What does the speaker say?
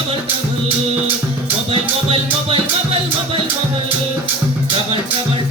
Trouble. Mobile, mobile, mobile, mobile, mobile, mobile, trouble, trouble.